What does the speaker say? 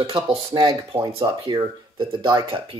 A couple snag points up here that the die cut piece.